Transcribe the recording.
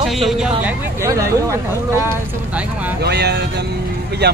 Vô giải quyết vậy là vô ảnh hưởng ta sư Minh Tuệ không à. Rồi bây giờ.